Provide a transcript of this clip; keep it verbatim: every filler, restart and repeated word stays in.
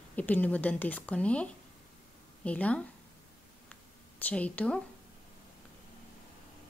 ఈ పిండి ముద్దను తీసుకొని ఇలా చేయితో.